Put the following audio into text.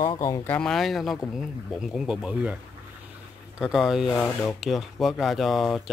Có con cá mái nó cũng bụng cũng bự bự rồi. Coi coi được chưa, vớt ra cho.